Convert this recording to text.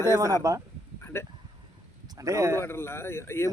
ఏమన్నా అంటే అంటే గ్రౌండ్ వాటర్లా ఏం.